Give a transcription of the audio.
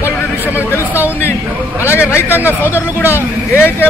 విషయం మనకు తెలుస్తా ఉంది. అలాగే రైతాంగ సోదరులు కూడా ఏదైతే